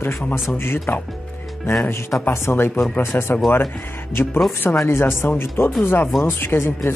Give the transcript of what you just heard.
Transformação digital, né? A gente está passando aí por um processo agora de profissionalização de todos os avanços que as empresas